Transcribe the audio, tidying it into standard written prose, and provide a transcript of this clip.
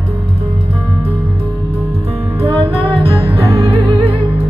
Gonna